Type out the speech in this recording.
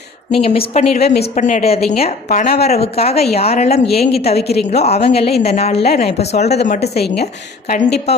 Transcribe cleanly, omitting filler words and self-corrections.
நீங்கள் miss பண்ணிடவே miss பண்ணிடாதீங்க. பணவரவுக்காக யாரெல்லாம் ஏங்கி தவிக்கிறீங்களோ அவங்கெல்லாம் இந்த நாளில் நான் இப்போ சொல்கிறத மட்டும் செய்யுங்க. கண்டிப்பாக.